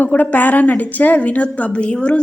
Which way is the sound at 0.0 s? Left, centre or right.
Left.